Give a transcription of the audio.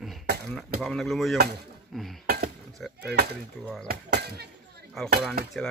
Am na dafa am nag lu may yëngu. Tey Sëriñ Tuubaa la. Alxuraan it ci la.